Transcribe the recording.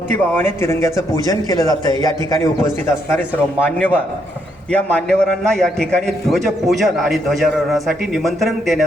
भक्तिभावाने तिरंग्याचं पूजन केलं जातं आहे. या ठिकाणी उपस्थित असणारे सर्व मान्यवर, या मान्यवरांना या ठिकाणी ध्वजपूजन आणि ध्वजारोहणासाठी निमंत्रण देण्यात.